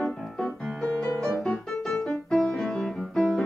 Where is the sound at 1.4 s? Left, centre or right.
Centre.